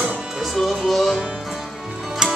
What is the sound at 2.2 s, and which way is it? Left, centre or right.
Music, centre.